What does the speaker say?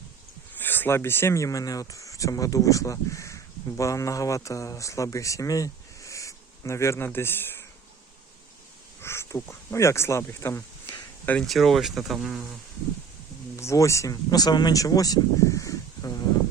Слабі сім'ї в мене от в цьому году вийшло многовато слабих сімей. Наверное, десь штук. Ну як слабих, там ориентировочно там 8, ну саме менше 8.